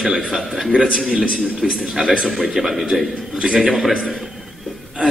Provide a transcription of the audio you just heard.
Ce l'hai fatta. Grazie mille, signor Twister. Adesso puoi chiamarmi Jay. Ci sentiamo presto.